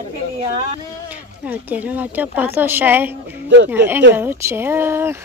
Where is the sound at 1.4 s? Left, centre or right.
Centre.